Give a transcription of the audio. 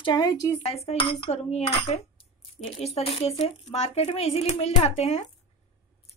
चाहे चीज़ स्लाइस का यूज़ करूँगी यहाँ पे। ये इस तरीके से मार्केट में इजीली मिल जाते हैं।